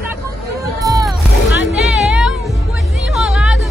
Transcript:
Tá com tudo! Até eu, o desenrolado.